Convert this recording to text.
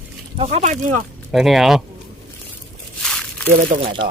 เอาเข้าป่าจริงเหรอ ไปไม่เอา เรือไปตรงไหนต่อ